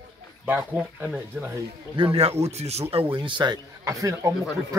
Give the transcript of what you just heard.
Baako ɛna egyina ha yi, ne nua oti nso ɛwɔ inside. Afei na ɔmo prepare.